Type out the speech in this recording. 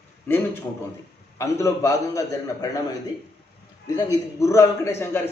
నియమించుకుంటుంది. అందులో భాగంగా జరిగిన పరిణామం ఇది. నిజంగా ఇది బుర్రా వెంకటేశం గారి.